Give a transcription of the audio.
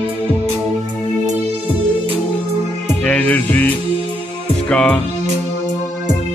Energy, ska.